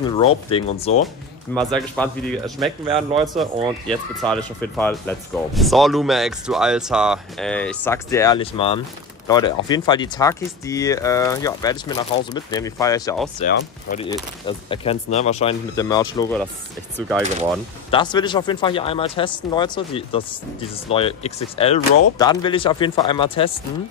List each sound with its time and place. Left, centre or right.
0.2 s speech: centre
1.5 s speech: centre
2.9 s a man's voice: centre
3.3 s speech: centre
13.4 s speech: left
17.9 s speech: centre